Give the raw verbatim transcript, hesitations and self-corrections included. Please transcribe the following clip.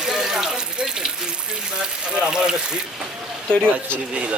তৈরি হচ্ছে।